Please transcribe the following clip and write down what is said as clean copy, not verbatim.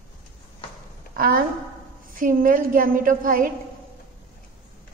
And female gametophyte.